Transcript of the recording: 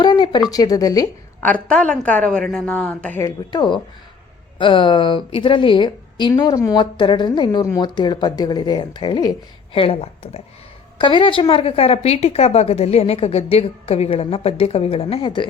ಮೂರನೇ ಪರಿಚ್ಛೇದದಲ್ಲಿ ಅರ್ಥಾಲಂಕಾರ ವರ್ಣನ ಅಂತ ಹೇಳಿಬಿಟ್ಟು ಇದರಲ್ಲಿ 232ರಿಂದ 237 ಪದ್ಯಗಳಿದೆ ಅಂತ ಹೇಳಿ ಹೇಳಲಾಗ್ತದೆ. ಕವಿರಾಜ ಮಾರ್ಗಕಾರ ಪೀಠಿಕಾ ಭಾಗದಲ್ಲಿ ಅನೇಕ ಗದ್ಯ ಕವಿಗಳನ್ನು, ಪದ್ಯ ಕವಿಗಳನ್ನು.